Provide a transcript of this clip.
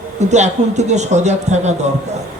কিন্তু এখন থেকে সজাগ থাকা দরকার।